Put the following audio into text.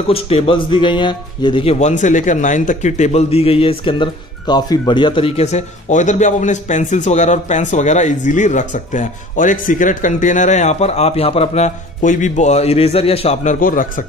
कुछ टेबल्स दी गई हैं, ये देखिए 1 से लेकर 9 तक की टेबल दी गई है इसके अंदर काफी बढ़िया तरीके से। और इधर भी आप अपने पेंसिल्स वगैरह और पेन्स वगैरह इजीली रख सकते हैं। और एक सीक्रेट कंटेनर है यहाँ पर, आप यहाँ पर अपना कोई भी इरेजर या शार्पनर को रख सकते हैं।